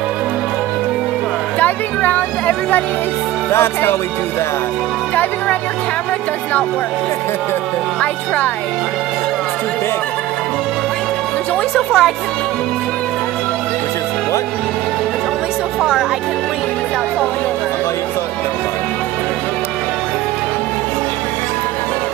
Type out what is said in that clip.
Diving around everybody is okay. That's how we do that. Diving around your camera does not work. I tried. It's too big. There's only so far I can lean. Which is what? There's only so far I can lean without falling over. I thought you thought, never mind.